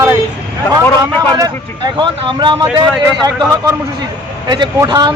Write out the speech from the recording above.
এখন আমরা আমাদের এই এক দফা কর্মসূচি, এই যে কোঠান।